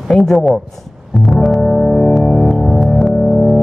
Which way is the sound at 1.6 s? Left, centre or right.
Centre.